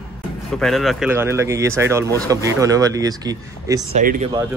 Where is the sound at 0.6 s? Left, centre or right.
Centre.